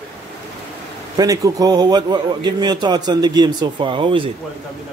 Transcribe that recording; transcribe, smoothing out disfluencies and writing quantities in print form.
Pennycook, what, give me your thoughts on the game so far. How is it? Well, it has been a